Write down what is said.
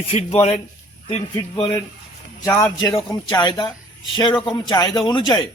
Fit বলেন, 3 fit বলেন, যার যেরকম চাহিদা সেরকম চাহিদা অনুযায়ী।